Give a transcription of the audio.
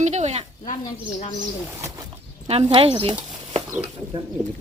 ไม่ด้วยนะ ลำยังกินนี่ลำยังกิน น้ำใช้ครับพี่